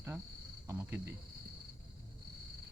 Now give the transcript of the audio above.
আমাকে দে।